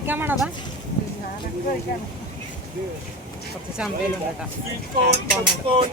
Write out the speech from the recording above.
പോണതാ. കുറച്ച് ചന്തയിലുണ്ട് കേട്ടോ.